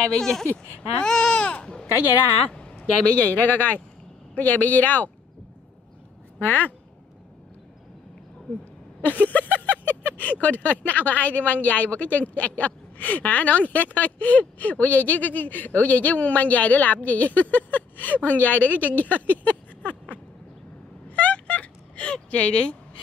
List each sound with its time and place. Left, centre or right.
0.2 s babbling: centre
1.5 s speech: left
2.8 s speech: left
3.3 s speech: left
6.4 s speech: left
9.0 s speech: left
21.2 s a sound: left